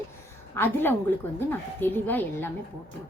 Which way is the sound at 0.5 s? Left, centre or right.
Centre.